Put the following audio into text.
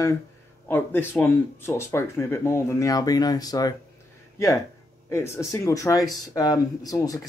This one sort of spoke to me a bit more than the albino. So yeah, it's a single trace. It's almost like a